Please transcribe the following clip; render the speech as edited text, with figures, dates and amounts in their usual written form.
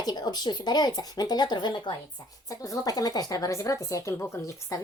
Об щось ударяються, вентилятор вимикається. Це тут з лопатями теж треба розібратися, яким боком їх вставляти.